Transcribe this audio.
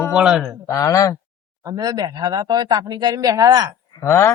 પડે છે. તાણે. અમે તો બેઠા હતા તોય તાપણી કરીને બેઠા હતા. હા.